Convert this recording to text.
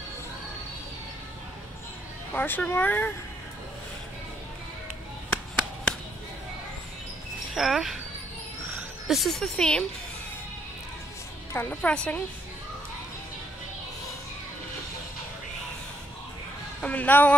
Martian Warrior. Okay. This is the theme. Kind of depressing. I'm now.